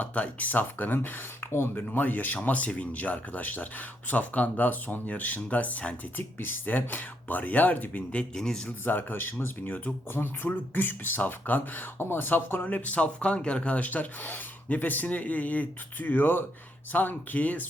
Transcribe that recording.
Hatta iki safkanın 11 numara Yaşama Sevinci arkadaşlar. Bu safkan da son yarışında sentetik pistte bariyer dibinde Deniz Yıldız arkadaşımız biniyordu. Kontrolü güç bir safkan. Ama safkan öyle bir safkan ki arkadaşlar, nefesini tutuyor. Sanki